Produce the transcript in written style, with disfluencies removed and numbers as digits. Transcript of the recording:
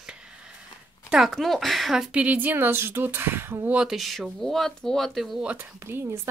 Так, ну, а впереди нас ждут вот еще, вот, вот и вот. Блин, не знаю.